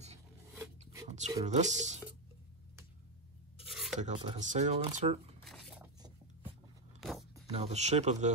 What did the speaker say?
Unscrew this. Take out the Hisseu insert. Now the shape of